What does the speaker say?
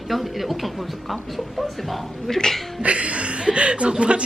야, 근데 웃긴 거 보여줄까? 속바지가 왜 이렇게?